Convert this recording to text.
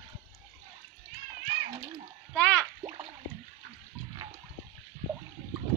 Dạ.